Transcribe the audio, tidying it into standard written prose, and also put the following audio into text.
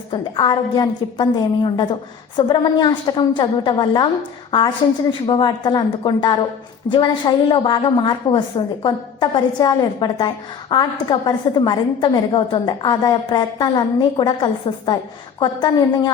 ఆరోగ్యానికి ఇబ్బంది ఏమీ ఉండదు. సుబ్రహ్మణ్యాష్టకం చదువుట వల్ల ఆశించిన శుభవార్తలు అందుకుంటారు. జీవన శైలిలో బాగా మార్పు వస్తుంది. కొత్త పరిచయాలు ఏర్పడతాయి. ఆర్థిక పరిస్థితి మరింత మెరుగవుతుంది. ఆదాయ ప్రయత్నాలన్నీ కూడా కలిసి వస్తాయి. కొత్త నిర్ణయాలు.